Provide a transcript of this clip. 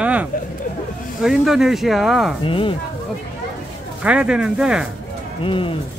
인도네시아 가야 되는데.